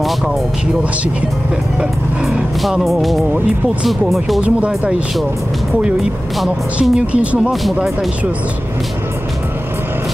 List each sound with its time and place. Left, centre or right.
1.8 s speech: centre
4.4 s a woman's voice: right
6.8 s a woman's voice: right